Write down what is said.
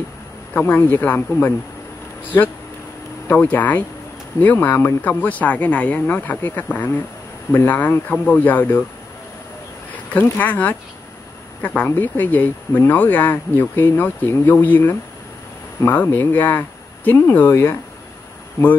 Công ăn việc làm của mình rất trôi chảy. Nếu mà mình không có xài cái này, nói thật với các bạn, mình làm ăn không bao giờ được khấn khá hết. Các bạn biết cái gì? Mình nói ra nhiều khi nói chuyện vô duyên lắm. Mở miệng ra 9 người á, 10.